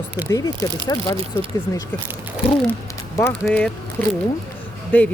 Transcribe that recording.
99, 52% знижки. Хрум, багет, хрум.